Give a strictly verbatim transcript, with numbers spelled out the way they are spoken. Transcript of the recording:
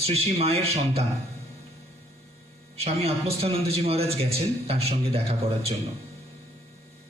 শ্রী শ্রী মায়ের সন্তান স্বামী আত্মস্থানন্দজি মহারাজ গেছেন তার সঙ্গে দেখা করার জন্য।